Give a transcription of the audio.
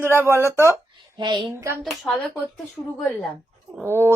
বন্ধুরা বলো তো? হ্যাঁ, ইনকাম তো সবে করতে শুরু করলাম। ও।